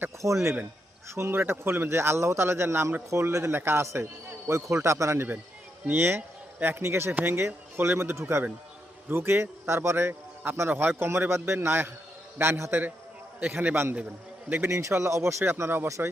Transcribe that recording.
একটা খোল নেবেন, সুন্দর একটা খোল নেবেন, যে আল্লাহ তাআলা যে নাম খোলে যে লেখা আছে ওই খোলটা আপনারা নেবেন। নিয়ে এক নিকেশে ভেঙে খোলের মধ্যে ঢুকাবেন। ঢুকে তারপরে আপনারা হয় কোমরে বাঁধবেন, না ডান হাতের এখানে বাঁধ দেবেন। দেখবেন ইনশাআল্লাহ অবশ্যই আপনারা অবশ্যই।